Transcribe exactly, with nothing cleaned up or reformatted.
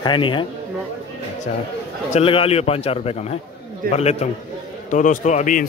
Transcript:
है नहीं है? अच्छा चल लगा लियो, पाँच चार रुपये कम है, भर लेता हूँ। तो दोस्तों अभी।